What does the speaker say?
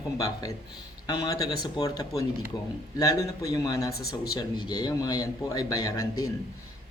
Kung bakit ang mga taga-suporta po ni Digong, lalo na po yung mga nasa social media, yung mga yan po ay bayaran din.